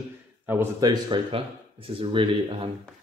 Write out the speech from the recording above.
Was a dough scraper. This is a really